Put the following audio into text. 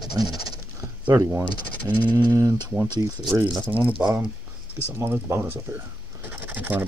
Man. 31 and 23. Nothing on the bottom. Let's get something on this bonus up here. Find a